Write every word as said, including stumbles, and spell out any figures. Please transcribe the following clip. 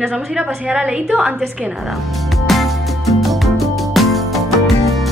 Nos vamos a ir a pasear a Leito antes que nada.